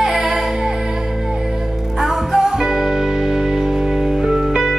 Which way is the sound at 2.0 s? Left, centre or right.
Centre.